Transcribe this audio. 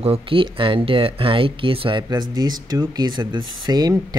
Go key and I key. So I press these two keys at the same